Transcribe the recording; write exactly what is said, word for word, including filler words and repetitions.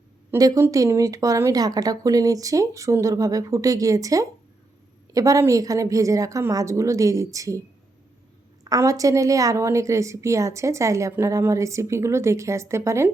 দেখুন, তিন মিনিট পর আমি ঢাকাটা খুলে নিচ্ছি, সুন্দরভাবে ফুটে গিয়েছে। এবার আমি এখানে ভেজে রাখা মাছগুলো দিয়ে দিচ্ছি। আমার চ্যানেলে আরও অনেক রেসিপি আছে, চাইলে আপনারা আমার রেসিপিগুলো দেখে আসতে পারেন।